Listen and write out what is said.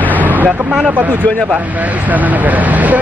Nah, kemana Pak tujuannya Pak? Sampai Istana Negara.